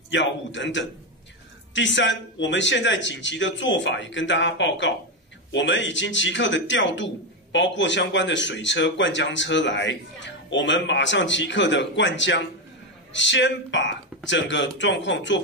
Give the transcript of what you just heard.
药物等等。第三，我们现在紧急的做法也跟大家报告，我们已经即刻的调度，包括相关的水车、灌浆车来，我们马上即刻的灌浆，先把整个状况做。